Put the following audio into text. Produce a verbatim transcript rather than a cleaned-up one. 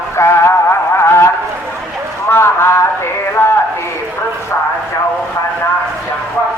การ มหาเถระที่ปรึกษาเจ้าคณะจังหวัด